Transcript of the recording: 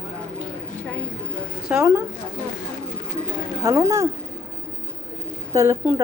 চাও না? ভালো না? তাহলে কোনটা?